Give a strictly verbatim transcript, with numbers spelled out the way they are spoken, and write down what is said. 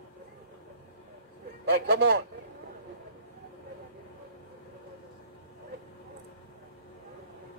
Hey, come on.